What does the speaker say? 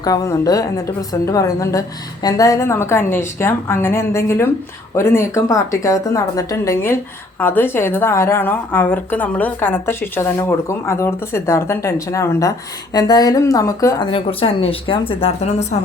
ആവുന്നുണ്ട്. എന്നിട്ട് പ്രസിഡന്റ് പറയുന്നുണ്ട്, എന്തായാലും നമുക്ക് അന്വേഷിക്കാം. അങ്ങനെ എന്തെങ്കിലും ഒരു നീക്കം പാർട്ടിക്കകത്ത് നടന്നിട്ടുണ്ടെങ്കിൽ അത് ചെയ്തത് ആരാണോ അവർക്ക് നമ്മൾ കനത്ത ശിക്ഷ തന്നെ കൊടുക്കും. അതോർത്ത് സിദ്ധാർത്ഥൻ ടെൻഷൻ ആവണ്ട. എന്തായാലും നമുക്ക് അതിനെക്കുറിച്ച് അന്വേഷിക്കാം. സിദ്ധാർത്ഥനൊന്ന്.